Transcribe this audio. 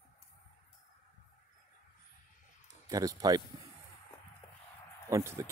Got his pipe. Onto the